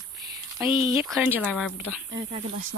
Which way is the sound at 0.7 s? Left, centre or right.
Left.